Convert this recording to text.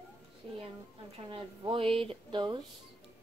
See, I'm trying to avoid those.